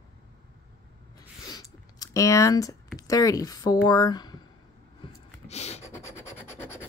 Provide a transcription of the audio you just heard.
And 34.